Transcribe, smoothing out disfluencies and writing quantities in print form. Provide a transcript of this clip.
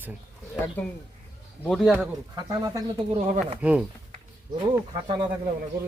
একদম বডি আছে গরু, খাঁচা না থাকলে তো গরু হবে না। গরু খাঁচা না থাকলে হবে না গরু।